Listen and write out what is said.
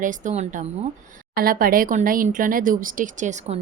పడేస్తూ ఉంటాము. అలా పడేయకుండా ఇంట్లోనే ధూప్ స్టిక్స్ చేసుకోండి.